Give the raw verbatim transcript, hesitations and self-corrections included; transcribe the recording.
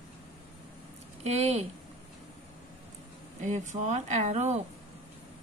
A. A for arrow.